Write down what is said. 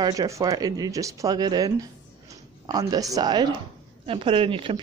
Charger for it, and you just plug it in on this side and put it in your computer.